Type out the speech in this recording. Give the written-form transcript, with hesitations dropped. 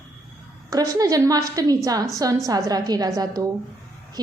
कृष्ण जन्माष्टमीचा सण साजरा केला जातो.